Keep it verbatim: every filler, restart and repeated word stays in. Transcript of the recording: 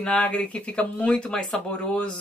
Vinagre, que fica muito mais saboroso.